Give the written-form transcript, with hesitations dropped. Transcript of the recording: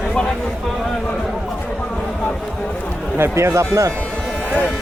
ভাই, পেঁয়াজ আপনার?